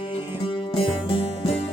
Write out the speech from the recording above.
(no speech)